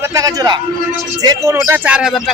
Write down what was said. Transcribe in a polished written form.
টাকা জোড়া, যে কোনোটা 4000 টাকা।